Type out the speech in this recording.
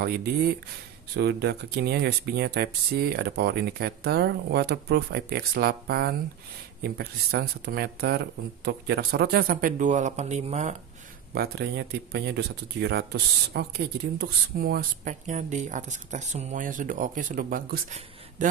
LED, sudah kekinian, USB-nya Type-C, ada power indicator, waterproof IPX8, impact resistance 1 meter, untuk jarak sorotnya sampai 285, baterainya tipenya 21700. Oke, jadi untuk semua speknya di atas kertas semuanya sudah oke, sudah bagus.